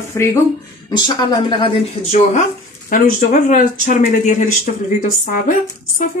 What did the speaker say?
الفريغو. ان شاء الله ملي غادي نحتاجوها غنوجدوا غير التشرميله ديالها اللي شفتوا في الفيديو السابق صافي.